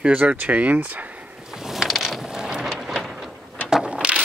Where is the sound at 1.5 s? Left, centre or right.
Centre.